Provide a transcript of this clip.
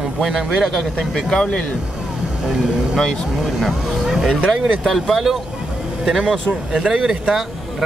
Como pueden ver acá que está impecable el noise, no. El driver está al palo. El driver está.